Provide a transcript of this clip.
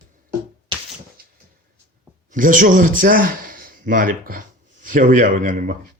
Для чого ця наліпка? Я уявлення не маю.